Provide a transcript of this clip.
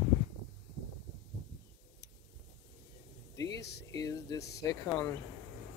This is the second.